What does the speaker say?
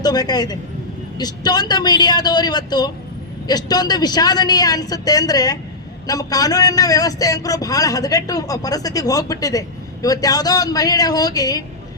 ಬೇಕಾಗಿದೆ. ಇಷ್ಟೊಂದು ಮೀಡಿಯಾದವ್ರು ಇವತ್ತು ಎಷ್ಟೊಂದು ವಿಷಾದನೀಯ ಅನ್ಸುತ್ತೆ ಅಂದ್ರೆ, ನಮ್ಮ ಕಾನೂನಿನ ವ್ಯವಸ್ಥೆ ಅಂಕರು ಬಹಳ ಹದಗೆಟ್ಟು ಪರಿಸ್ಥಿತಿಗೆ ಹೋಗ್ಬಿಟ್ಟಿದೆ. ಇವತ್ತು ಯಾವುದೋ ಒಂದು ಮಹಿಳೆ ಹೋಗಿ.